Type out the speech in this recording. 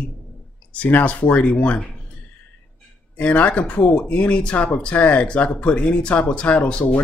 See, now it's 481. And I can pull any type of tags. I could put any type of title. So